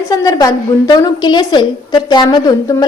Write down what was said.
संदर्भात गुंतवणूक केली असेल तर त्यामधून तुम्हाला.